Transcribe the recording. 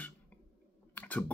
To